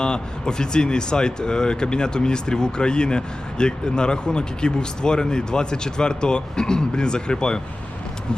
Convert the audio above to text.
Офіційний сайт Кабінету міністрів України, на рахунок, який був створений 24, блін, захрипаю.